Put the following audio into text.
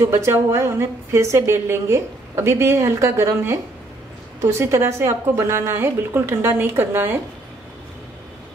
जो बचा हुआ है उन्हें फिर से बेल लेंगे। अभी भी ये हल्का गर्म है, तो उसी तरह से आपको बनाना है, बिल्कुल ठंडा नहीं करना है।